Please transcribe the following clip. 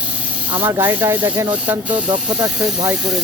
আমার গাড়িটাই দেখেন অত্যন্ত দক্ষতার সহিত ভাই করে।